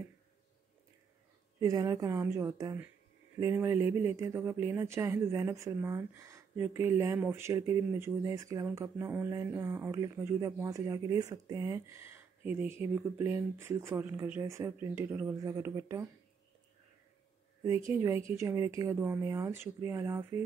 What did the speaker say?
Designer का नाम जो होता है, लेने वाले ले भी लेते हैं। तो अगर आप लेना चाहें तो ज़ैनब सलमान जो कि लैम ऑफिशियल पे भी मौजूद है। इसके अलावा उनका अपना ऑनलाइन आउटलेट मौजूद है, आप वहाँ से जाके ले सकते हैं। ये देखिए, बिल्कुल plane silk satin का ड्रेस है, प्रिंटेड और ऑर्गेन्जा का दुपट्टा। तो देखिए, एंजॉय कीजिए, हमें रखिएगा दुआ में याद। शुक्रिया, अल्लाह हाफिज़।